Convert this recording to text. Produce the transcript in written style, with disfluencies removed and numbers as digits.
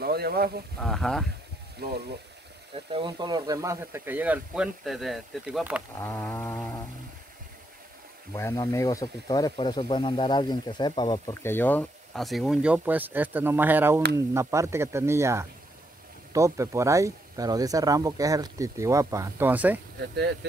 Lado de abajo. Ajá. Este es un solo remate hasta que llega al puente de Titihuapa. Ah. Bueno, amigos suscriptores, por eso es bueno andar a alguien que sepa, ¿va? Porque yo, según yo, pues este nomás era una parte que tenía tope por ahí, pero dice Rambo que es el Titihuapa. Entonces. Este